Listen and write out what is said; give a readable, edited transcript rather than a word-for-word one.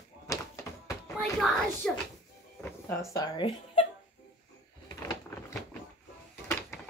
My gosh! Oh, sorry.